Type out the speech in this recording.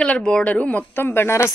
Colour border మొత్తం బెనారస్.